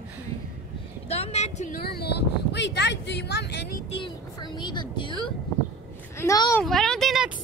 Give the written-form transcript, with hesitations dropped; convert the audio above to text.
Done back to normal. Wait, Dad, do you want anything for me to do? No, I don't think that's.